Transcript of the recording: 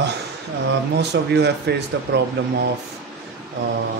Most of you have faced the problem of